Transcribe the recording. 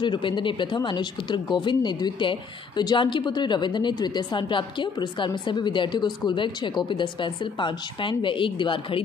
रुपेंद्र ने प्रथम, अनुज पुत्र गोविंद ने द्वितीय, जानकी पुत्र रविंद्र ने तृतीय स्थान प्राप्त किया। पुरस्कार में सभी विद्यार्थियों को school bag, 6 copy, 10 pencil, 5 pen व एक दीवार घड़ी।